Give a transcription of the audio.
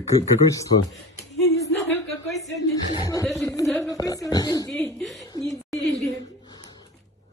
Какое число? Я не знаю, какое сегодня число, даже не знаю, какой сегодня день недели.